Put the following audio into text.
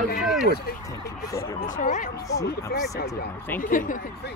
Forward. Thank you very much. See, I'm settled now. Thank you.